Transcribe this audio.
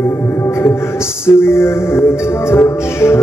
Svijet teče.